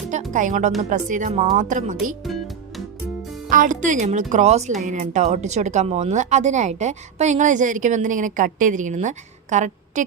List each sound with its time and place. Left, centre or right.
0.1 s speech: right
2.2 s music: centre
3.5 s speech: right